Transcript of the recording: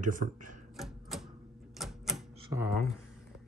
Different song.